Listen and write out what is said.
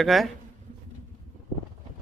है।